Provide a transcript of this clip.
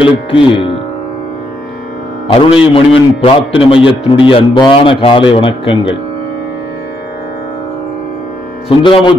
அருணை முனிவன் பிரார்த்தனை மையத்தினுடைய அன்பான காலை வணக்கங்கள். சுந்தரமூர்த்தி.